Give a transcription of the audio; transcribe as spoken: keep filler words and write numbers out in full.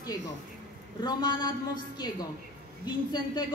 Romana Dmowskiego, Wincentego.